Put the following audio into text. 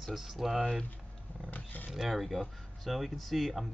Says slide or something. There we go. So we can see I'm